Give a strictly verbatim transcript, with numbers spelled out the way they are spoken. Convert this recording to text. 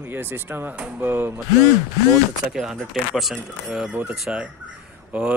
ये सिस्टम मतलब बहुत अच्छा कि hundred ten percent बहुत अच्छा है। और।